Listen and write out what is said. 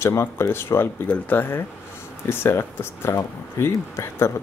जमा कोलेस्ट्रॉल पिघलता है। इससे रक्त स्राव भी बेहतर होता।